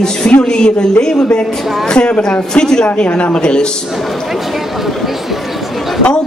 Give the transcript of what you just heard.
Violieren, leeuwenbek, gerbera, fritillaria en amaryllis. Al